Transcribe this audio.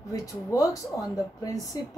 Which works on the principle.